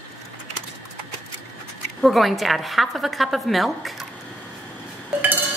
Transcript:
We're going to add half of a cup of milk.